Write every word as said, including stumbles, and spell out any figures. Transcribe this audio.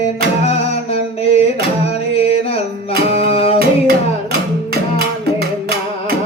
நானே நானே நன்னா. நானே.